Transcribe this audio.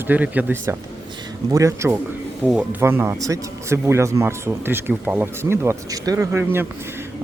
4,50. Бурячок по 12, цибуля з Марсу трішки впала в ціні, 24 гривні.